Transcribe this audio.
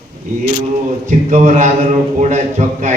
ಇವರು ಚಿಕ್ಕವರಾದರೂ ಕೂಡ ಚೊಕ್ಕ.